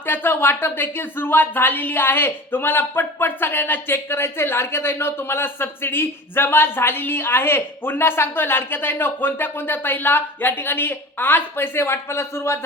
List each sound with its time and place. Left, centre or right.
0.0 s speech: left